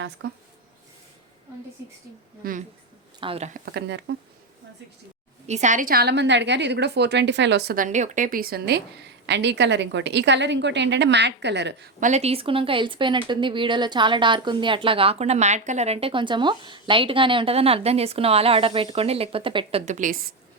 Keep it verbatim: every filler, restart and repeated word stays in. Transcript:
రాసుకో. అంటే సిక్స్టీన్. ఉమ్. ఆగురా, పక్కన జరుపు. ఈ శారీ చాలా మంది అడిగారు. ఇది కూడా ఫోర్ ట్వంటీ ఫైవ్లో వస్తుందండి. ఒకటే పీస్ ఉంది. అండ్ ఈ కలర్ ఇంకోటి. ఈ కలర్ ఇంకోటి ఏంటంటే మ్యాట్ కలర్. మళ్ళీ తీసుకున్నాక ఎలిసిపోయినట్టుంది, వీడియోలో చాలా డార్క్ ఉంది, అట్లా కాకుండా మ్యాట్ కలర్ అంటే కొంచెము లైట్గానే ఉంటుందని అర్థం చేసుకున్న వాళ్ళు ఆర్డర్ పెట్టుకోండి, లేకపోతే పెట్టొద్దు ప్లీజ్.